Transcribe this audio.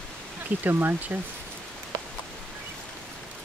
Poquito manchas.